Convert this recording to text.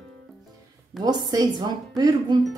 Vocês vão perguntar.